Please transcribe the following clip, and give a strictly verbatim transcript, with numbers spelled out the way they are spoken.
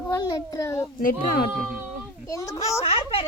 Net రాదు. Net రావట్లేదు. ఎందుకు?